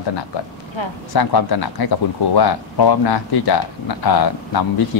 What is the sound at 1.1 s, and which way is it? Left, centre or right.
Speech, left.